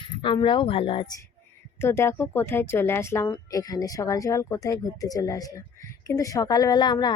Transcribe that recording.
আমরাও ভালো আছি। তো দেখো কোথায় চলে আসলাম, এখানে সকাল সকাল কোথায় ঘুরতে চলে আসলাম। কিন্তু সকালবেলা আমরা।